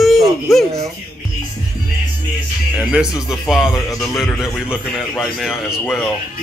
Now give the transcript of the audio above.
And this is the father of the litter that we're looking at right now as well.